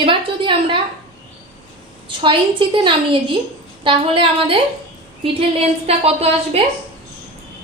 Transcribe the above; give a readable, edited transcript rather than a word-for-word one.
এবার যদি আমরা 6 ইঞ্চিতে নামিয়ে দিই তাহলে আমাদের পিঠের লেন্থটা কত আসবে?